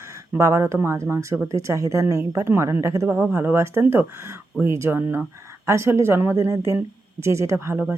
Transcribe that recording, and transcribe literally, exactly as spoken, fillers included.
বাবারও তো মাছ মাংসের প্রতি চাহিদা নেই, বাট মাটনটা খেতে বাবা ভালোবাসতেন তো ওই জন্য। আসলে জন্মদিনের দিন যে যেটা ভালোবাসে।